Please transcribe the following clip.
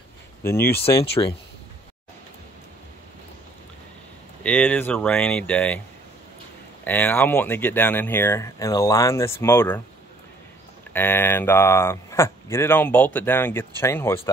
The new Century. It is a rainy day, and I'm wanting to get down in here and align this motor and get it on, bolt it down, and get the chain hoist out.